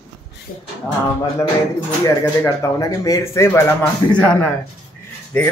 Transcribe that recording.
हाँ मतलब मैं इतनी बुरी हरकतें करता हूँ ना कि मेरे से भला मांगने जाना है। देख।